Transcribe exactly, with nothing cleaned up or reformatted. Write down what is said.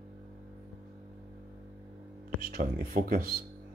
Just trying to focus.